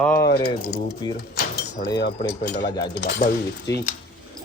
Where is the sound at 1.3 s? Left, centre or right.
Left.